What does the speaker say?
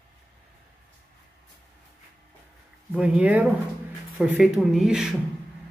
Banheiro, foi feito um nicho.